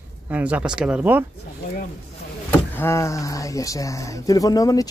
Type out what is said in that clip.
Mana zapaskalar bor. Ha, yashang. Telefon nomeri necha?